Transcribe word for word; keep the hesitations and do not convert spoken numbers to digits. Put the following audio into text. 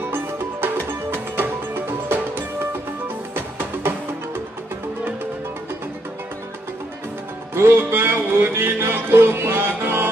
Tó bá wo níná kó paná.